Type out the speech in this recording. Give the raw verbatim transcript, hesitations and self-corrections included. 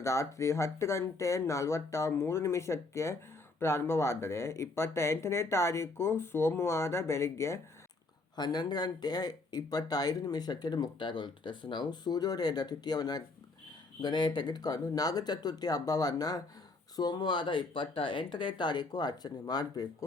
ರಾತ್ರಿ ಹತ್ತು ಗಂಟೆ ನಲವತ್ತ ಮೂರು ನಿಮಿಷಕ್ಕೆ ಪ್ರಾರಂಭವಾದರೆ ಇಪ್ಪತ್ತ ಎಂಟನೇ ತಾರೀಕು ಸೋಮವಾರ ಬೆಳಿಗ್ಗೆ ಹನ್ನೊಂದು ಗಂಟೆ ಇಪ್ಪತ್ತೈದು ನಿಮಿಷಕ್ಕೆ ಇದು ಮುಕ್ತಾಯಗೊಳ್ಳುತ್ತದೆ. ಸೊ ನಾವು ಸೂರ್ಯೋದಯದ ತಿಥಿಯನ್ನು ಗಣನೆ ತೆಗೆದುಕೊಂಡು ನಾಗಚತುರ್ಥಿ ಹಬ್ಬವನ್ನು ಸೋಮವಾರ ಇಪ್ಪತ್ತ ಎಂಟನೇ ತಾರೀಕು ಆಚರಣೆ ಮಾಡಬೇಕು.